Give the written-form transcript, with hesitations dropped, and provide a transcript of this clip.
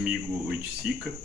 Amigo Oiticica.